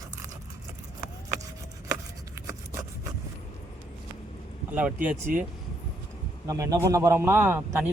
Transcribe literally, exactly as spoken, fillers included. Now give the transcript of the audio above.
நல்லா வெட்டியாச்சு. நம்ம என்ன பண்ண போகிறோம்னா தண்ணி.